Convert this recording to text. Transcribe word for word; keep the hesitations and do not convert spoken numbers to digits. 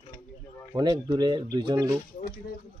অনেক দূরে দুইজন লোক।